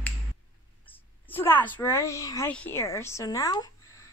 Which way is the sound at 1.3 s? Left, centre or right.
Centre.